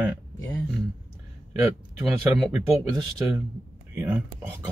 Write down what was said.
Yeah. Mm. Yeah. Do you want to tell them what we bought with us to, you know? Oh, God.